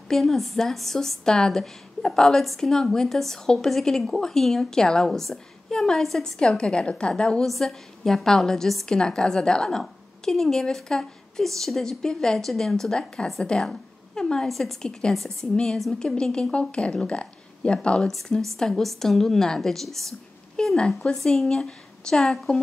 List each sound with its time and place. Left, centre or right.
0.1 s a woman's voice: centre